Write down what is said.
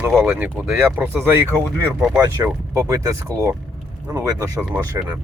Планували нікуди. Я просто заїхав у двір, побачив побите скло. Ну, видно, що з машини.